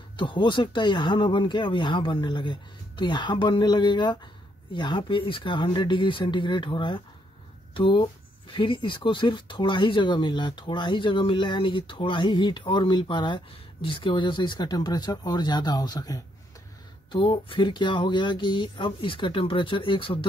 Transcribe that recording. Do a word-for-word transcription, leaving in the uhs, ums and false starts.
तो हो सकता है यहाँ ना बन के अब यहाँ बनने लगे, तो यहाँ बनने लगेगा, यहाँ पे इसका hundred degree centigrade हो रहा है, तो फिर इसको सिर्फ थोड़ा ही जगह मिल रहा है, थोड़ा ही जगह मिल रहा है, यानी कि थोड़ा ही हीट और मिल पा रहा है, जिसके वजह से इसका टेम्परेचर और ज़्यादा हो सके। तो फिर क्या हो गया कि अब इसका टेम्परेचर एक सौ दस।